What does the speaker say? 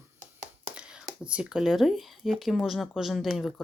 Оці кольори, які можна кожен день використовувати.